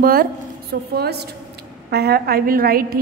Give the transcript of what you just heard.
So first I will write.